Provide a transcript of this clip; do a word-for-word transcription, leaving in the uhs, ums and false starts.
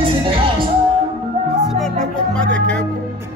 In the house. Si na nnekwu mmadụ ka ebu.